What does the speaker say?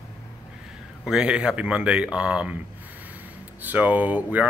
Okay, hey, happy Monday. So we are